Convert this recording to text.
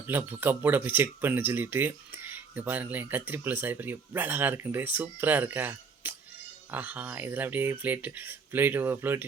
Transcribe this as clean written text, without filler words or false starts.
கப்போர்டை போய் செக் பண்ண சொல்லிட்டு. இங்கே பாருங்களேன், கத்திரிப்புள்ள சாரி பாருங்க எவ்வளோ அழகாக இருக்குண்டு, சூப்பராக இருக்கா? ஆஹா, இதெல்லாம் அப்படியே பிளேட்டு பிளேட்டு.